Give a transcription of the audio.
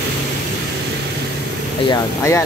Ayan, ayan.